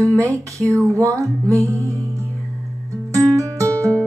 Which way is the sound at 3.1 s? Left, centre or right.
Right.